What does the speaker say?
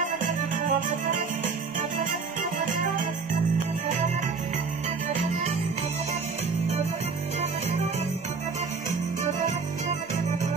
(no speech)